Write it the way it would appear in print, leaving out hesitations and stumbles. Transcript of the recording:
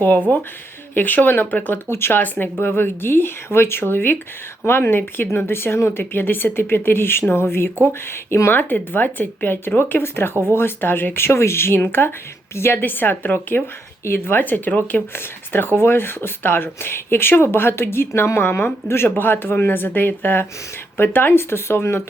Якщо ви, наприклад, учасник бойових дій, ви чоловік, вам необхідно досягнути 55-річного віку і мати 25 років страхового стажу. Якщо ви жінка, 50 років і 20 років страхового стажу. Якщо ви багатодітна мама, дуже багато ви мене задаєте питань стосовно